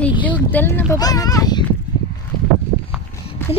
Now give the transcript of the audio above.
Hey, dog, dala na, baba na tayo.